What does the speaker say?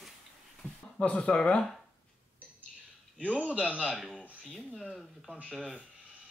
Hva syns du, Arve? Jo, den er jo fin. Kanskje.